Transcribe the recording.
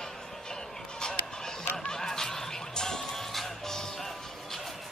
(no speech)